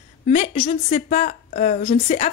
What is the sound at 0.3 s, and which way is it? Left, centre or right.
Speech, left.